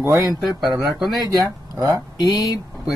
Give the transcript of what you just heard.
Enter para hablar con ella, ¿verdad? Y pues.